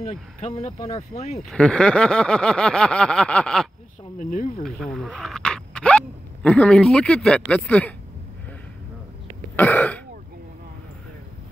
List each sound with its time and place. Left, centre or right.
0.0 s speech: left
1.5 s a sound: centre
4.2 s speech: left
4.6 s speech: centre
9.6 s speech: centre